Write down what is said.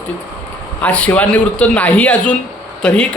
आज सेवानिवृत्त नाही अजून तरीही.